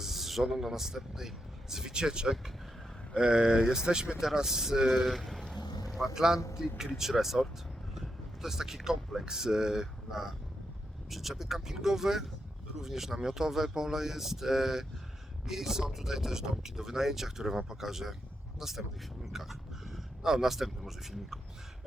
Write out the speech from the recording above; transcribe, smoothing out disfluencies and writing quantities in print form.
Z żoną na następnej z wycieczek. Jesteśmy teraz w Atlantic Ridge Resort. To jest taki kompleks na przyczepy kampingowe, również namiotowe pole jest i są tutaj też domki do wynajęcia, które Wam pokażę w następnych filmikach. No, w następnym może filmiku.